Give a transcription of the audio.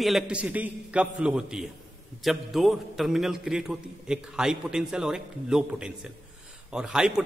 Electricity कब flow होती है? जब दो टर्मिनल क्रिएट होती है, एक हाई पोटेंशियल और एक लो पोटेंशियल। और हाई।